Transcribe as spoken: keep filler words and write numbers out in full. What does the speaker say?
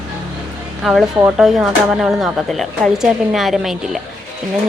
അവൾ ഫോട്ടോയ്ക്ക് നോക്കാൻ പറഞ്ഞാൽ അവൾ നോക്കത്തില്ല. കഴിച്ചാൽ പിന്നെ ആരും മൈൻഡില്ല. പിന്നെ.